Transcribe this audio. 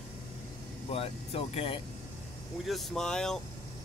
But it's okay. We just smile.